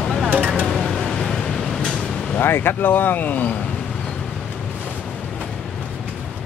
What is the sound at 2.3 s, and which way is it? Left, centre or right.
Speech, left.